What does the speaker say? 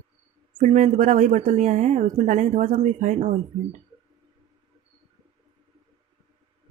फिर मैंने दोबारा वही बर्तन लिया है और उसमें डालेंगे थोड़ा सा हम refine oil friend.